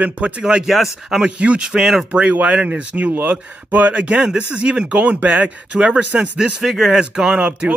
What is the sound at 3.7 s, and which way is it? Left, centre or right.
Speech, right.